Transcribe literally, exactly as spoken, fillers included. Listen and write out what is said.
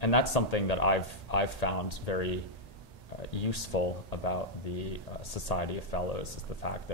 And that's something that I've, I've found very uh, useful about the uh, Society of Fellows, is the fact that